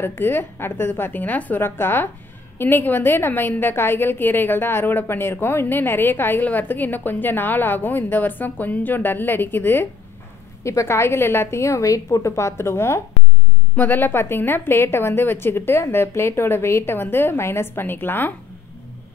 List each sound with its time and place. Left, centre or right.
0.0 s a woman's voice: left
10.6 s a woman's voice: left
13.7 s a woman's voice: left